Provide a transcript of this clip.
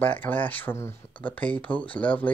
Backlash from other people. It's lovely.